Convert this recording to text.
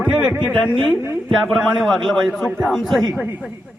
मोठे व्यक्ती त्यांनी त्याप्रमाणे वागलं पाहिजे. चूक ते आमचंही.